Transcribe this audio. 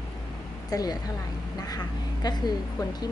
จะเหลือเท่าไหร่นะคะ ก็คือคนที่